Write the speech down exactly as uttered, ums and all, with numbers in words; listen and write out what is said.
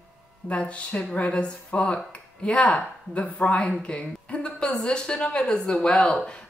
That shit red as fuck. Yeah, the Frying King. And the position of it as well.